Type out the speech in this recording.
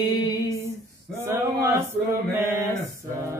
São as promessas.